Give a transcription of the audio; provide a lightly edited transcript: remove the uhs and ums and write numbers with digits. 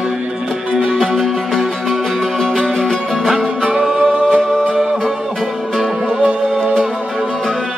And oh,